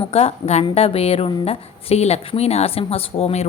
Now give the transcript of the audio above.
Gandabherunda Shri Lakshmi Narasimhaswamy.